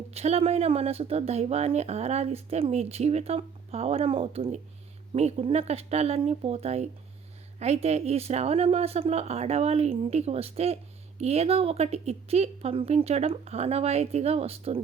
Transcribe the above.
నిశ్చలమైన మనసుతో దైవాన్ని ఆరాధిస్తే మీ జీవితం పావనమవుతుంది. మీకున్న కష్టాలన్నీ పోతాయి. అయితే ఈ శ్రావణ మాసంలో ఆడవాళ్ళు ఇంటికి వస్తే ఏదో ఒకటి ఇచ్చి పంపించడం ఆనవాయితీగా వస్తుంది.